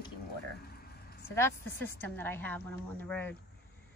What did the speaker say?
Water. So that's the system that I have when I'm on the road.